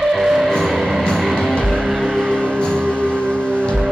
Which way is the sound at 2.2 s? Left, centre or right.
Left.